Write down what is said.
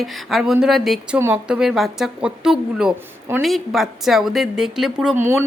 আর বন্ধুরা দেখছো মক্তবের বাচ্চা কতগুলো, অনেক বাচ্চা, ওদের দেখলে পুরো মন।